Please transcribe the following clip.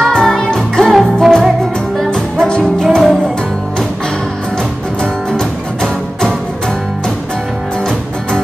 You could afford, that's what you get.